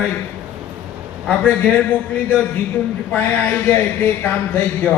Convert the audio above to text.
આપણે ઘેર મોકલી દો, જીતુન પાસે આવી જાય એટલે એ કામ થઈ જ જવાનું.